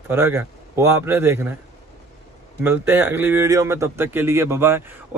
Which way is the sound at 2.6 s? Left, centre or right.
Centre.